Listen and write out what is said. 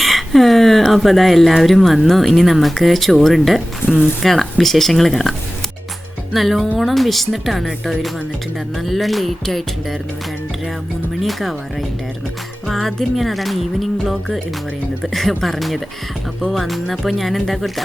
അപ്പോൾ അതാ എല്ലാവരും വന്നു. ഇനി നമുക്ക് ചോറുണ്ട്, കാണാം, വിശേഷങ്ങൾ കാണാം. നല്ലോണം വിശന്നിട്ടാണ് കേട്ടോ ഇവർ വന്നിട്ടുണ്ടായിരുന്നത്. നല്ല ലേറ്റ് ആയിട്ടുണ്ടായിരുന്നു, 2:30 3 മണിയൊക്കെ ആവാറായിട്ടുണ്ടായിരുന്നു. അപ്പോൾ ആദ്യം ഞാൻ അതാണ് ഈവനിങ് വ്ളോഗ് എന്ന് പറയുന്നത് പറഞ്ഞത്. അപ്പോൾ വന്നപ്പോൾ ഞാൻ എന്താ കൊടുത്തത്?